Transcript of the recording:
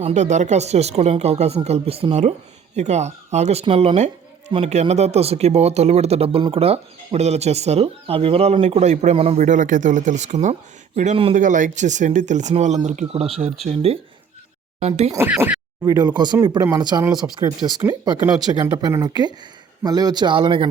అంటే దరఖాస్తు చేసుకోవడానికి అవకాశం కల్పిస్తున్నారు. ఇక ఆగస్టు నెలలోనే మనకి అన్నదాత సుఖీభవ తొలి విడత డబ్బులను కూడా విడుదల చేస్తారు. ఆ వివరాలన్నీ కూడా ఇప్పుడే మనం వీడియోలోకి అయితే వెళ్ళి తెలుసుకుందాం. వీడియోను ముందుగా లైక్ చేసేయండి, తెలిసిన వాళ్ళందరికీ కూడా షేర్ చేయండి. ఇలాంటి వీడియోల కోసం ఇప్పుడే మన ఛానల్ సబ్స్క్రైబ్ చేసుకుని పక్కనే వచ్చే గంట పైన నొక్కి మళ్ళీ వచ్చే ఆలనే గంట.